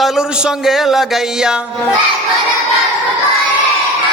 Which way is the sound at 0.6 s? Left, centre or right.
Centre.